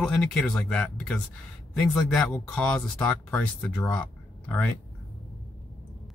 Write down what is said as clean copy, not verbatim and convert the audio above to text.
Indicators like that, because things like that will cause the stock price to drop. All right.